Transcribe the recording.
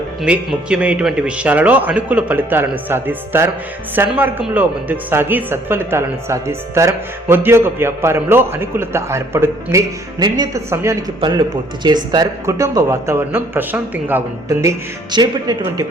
ముఖ్యమైనటువంటి విషయాలలో అనుకూల ఫలితాలను సాధిస్తారు. సన్మార్గంలో ముందుకు సాగి సత్ఫలితాలను సాధిస్తారు. ఉద్యోగ వ్యాపారంలో అనుకూలత ఏర్పడుతుంది. నిర్ణీత సమయానికి పనులు పూర్తి చేస్తారు. కుటుంబ వాతావరణం ప్రశాంతంగా ఉంటుంది. చేపట్టినటువంటి